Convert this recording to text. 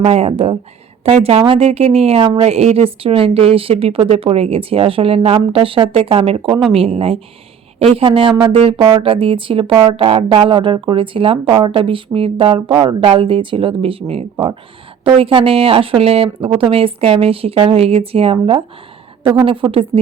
জামাই আদর। তাই জামাইদেরকে নিয়ে আমরা এই রেস্টুরেন্টে এসে বিপদে পড়ে গেছি। আসলে নামটার সাথে কামের কোনো মিল নাই। এইখানে আমাদের পরোটা দিয়েছিল, পরোটা আর ডাল অর্ডার করেছিলাম। পরোটা 20 মিনিট দেওয়ার পর ডাল দিয়েছিল 20 মিনিট পর। তো ওইখানে আসলে প্রথমে স্ক্যামের শিকার হয়ে গেছি আমরা। তো ওখানে ফুটেজ।